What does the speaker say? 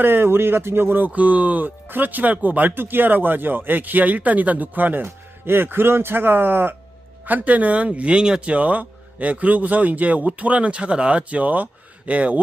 우리 같은 경우는 그 클러치 밟고 말뚝기아라고 하죠. 예, 기아 1단, 2단 넣고 하는, 예, 그런 차가 한때는 유행이었죠. 예, 그러고서 이제 오토라는 차가 나왔죠. 예,